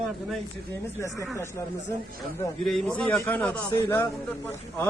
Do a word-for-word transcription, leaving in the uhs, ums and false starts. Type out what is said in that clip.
Ardına yitirdiğimiz meslektaşlarımızın yüreğimizi yakan acısıyla.